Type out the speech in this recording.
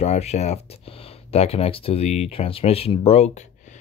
Drive shaft that connects to the transmission broke.